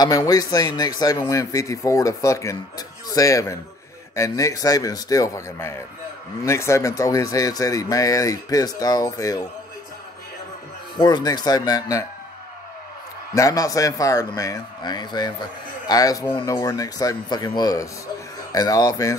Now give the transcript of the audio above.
I mean, we seen Nick Saban win 54 to fucking 7, and Nick Saban's still fucking mad. Nick Saban throw his headset, he's mad, he's pissed off, hell. Where's Nick Saban at now? Now, I'm not saying fire the man. I ain't saying fire. I just want to know where Nick Saban fucking was. And the offense.